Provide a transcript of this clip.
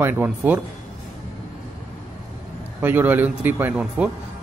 0.14. பையோட வேல்யூ வந்து 3.14.